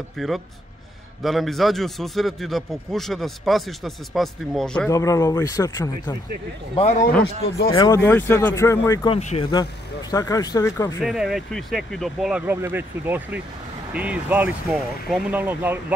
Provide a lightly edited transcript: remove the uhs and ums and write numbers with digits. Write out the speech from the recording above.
Pirot da nam izađe u susret i da pokuša da spasi šta se spasiti može. Pa dobro, ali ovo je isečeno tamo. Bar ono što do sad. Evo, dođite da čujemo i komšije, da? Šta kažete vi komšije? Ne, već su isekli do pola groblja, već su došli i zvali smo komunalno,